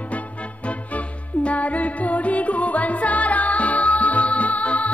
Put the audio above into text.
나를 버리고 간 사람.